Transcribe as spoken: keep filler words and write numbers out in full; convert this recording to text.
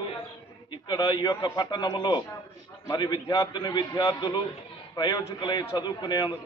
ఇక్కడ ఈ యొక్క పట్టణములో మరి విద్యార్థిని విద్యార్థులు ప్రయోజకులై చదువుకునే.